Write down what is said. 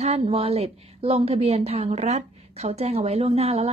Wallet ลงทะเบียนทางรัฐ เขาแจ้งเอาไว้ล่วงหน้าแล้วล่ะ